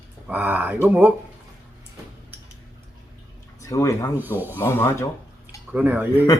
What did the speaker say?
와, 이거 뭐 새우의 향이 또 어마어마하죠? 그러네요. 이